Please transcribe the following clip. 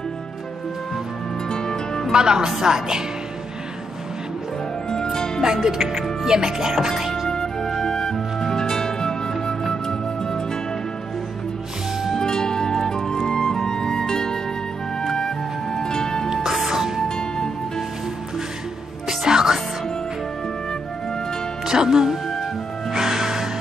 Bana müsaade. Ben gidip yemeklere bakayım. Kızım. Güzel kızım. Canım.